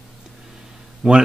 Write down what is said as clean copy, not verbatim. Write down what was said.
When